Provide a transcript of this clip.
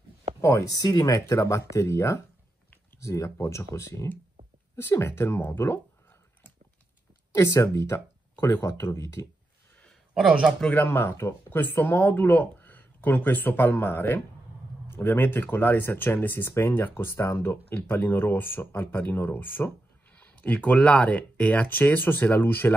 Poi si rimette la batteria, si appoggia così, e si mette il modulo e si avvita con le quattro viti. Ora ho già programmato questo modulo con questo palmare. Ovviamente il collare si accende e si spegne accostando il pallino rosso al pallino rosso. Il collare è acceso se la luce